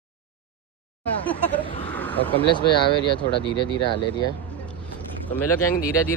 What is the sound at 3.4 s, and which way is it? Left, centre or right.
Speech, left.